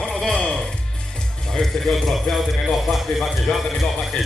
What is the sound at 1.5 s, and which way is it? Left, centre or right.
A man's voice, centre.